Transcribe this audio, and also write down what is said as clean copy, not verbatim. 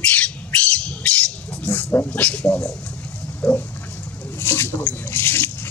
Там.